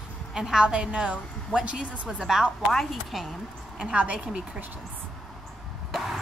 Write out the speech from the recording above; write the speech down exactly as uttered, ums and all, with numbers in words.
And how they know what Jesus was about, why he came, and how they can be Christians.